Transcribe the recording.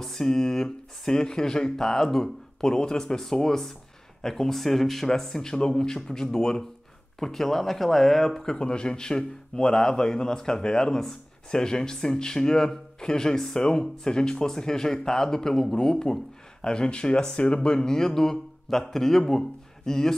Se ser rejeitado por outras pessoas é como se a gente estivesse sentindo algum tipo de dor. Porque lá naquela época, quando a gente morava ainda nas cavernas, se a gente sentia rejeição, se a gente fosse rejeitado pelo grupo, a gente ia ser banido da tribo e isso